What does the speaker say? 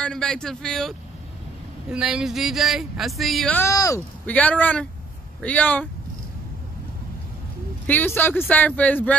Running back to the field. His name is DJ. I see you. Oh, we got a runner. Where you going? He was so concerned for his brother.